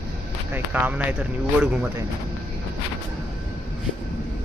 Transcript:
काही काम नाही तर निव्वळ घुमत आहे.